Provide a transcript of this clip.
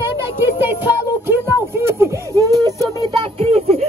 É que vocês falam que não vive, e isso me dá crise.